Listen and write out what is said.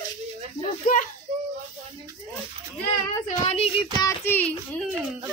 ये है शिवानी की चाची।